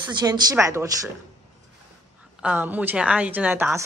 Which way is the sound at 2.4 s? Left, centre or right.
Centre.